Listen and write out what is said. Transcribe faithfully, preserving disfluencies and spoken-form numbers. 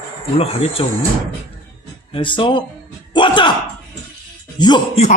올라가겠죠. 그래서 왔다! 이야, 이거.